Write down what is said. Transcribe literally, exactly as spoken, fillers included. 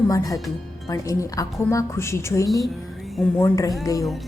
મન હતું, પણ એની આંખોમાં ખુશી જોઈને હું મૌન રહી ગયો.